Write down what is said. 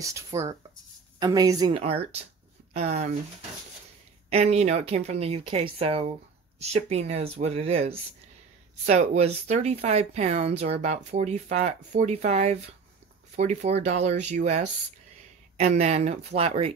For amazing art. And, you know, it came from the UK, so shipping is what it is. So it was 35 pounds, or about $44 US, and then flat rate.